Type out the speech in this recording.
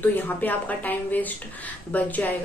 तो यहाँ पे आपका टाइम वेस्ट बच जाएगा।